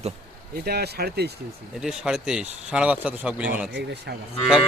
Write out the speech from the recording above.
তো এটা 23.5 কেজি। এটি 23.5। ষাঁড় বাচ্চা তো সবগুলি মনে হচ্ছে। এটা ষাঁড় বাচ্চা। সব।